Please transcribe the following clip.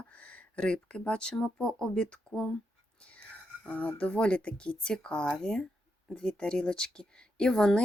Рибки бачимо по обідку. Доволі такі цікаві дві тарілочки. І вони